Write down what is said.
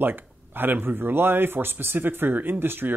Like how to improve your life or specific for your industry.